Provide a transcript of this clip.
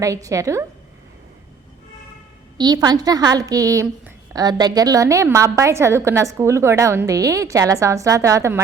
ఇచ్చారు. ఈ ఫంక్షన్ హాల్కి దగ్గరలోనే మా అబ్బాయి చదువుకున్న స్కూల్ కూడా ఉంది. చాలా సంవత్సరాల తర్వాత.